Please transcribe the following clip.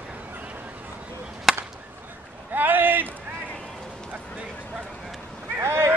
Got him! That's deep. Hey.